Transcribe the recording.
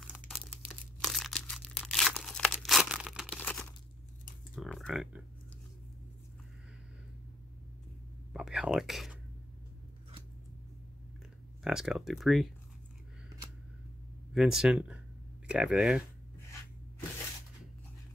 All right. Bobby Hollick. Pascal Dupree. Vincent Cavalier.